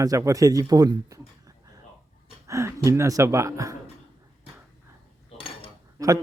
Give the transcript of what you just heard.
มาจากประเทศญี่ปุ่น หินอาซาบะ เขา